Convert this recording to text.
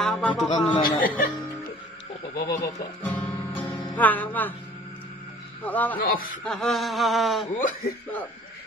Etu khan na.